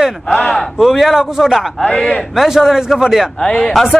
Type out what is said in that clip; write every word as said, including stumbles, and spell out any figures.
Hoobiyaalaha ku soo dhaca, meeshoodana iska fadhiyaan.